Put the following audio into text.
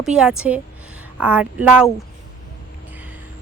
আছে আর লাউ।